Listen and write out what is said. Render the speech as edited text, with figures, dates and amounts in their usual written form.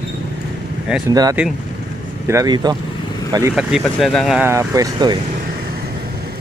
Eh, sundan natin sila rito. Palipat-lipat sila ng pwesto eh.